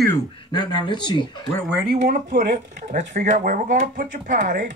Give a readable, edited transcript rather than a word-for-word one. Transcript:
Now let's see. Where do you want to put it? Let's figure out where we're going to put your potty.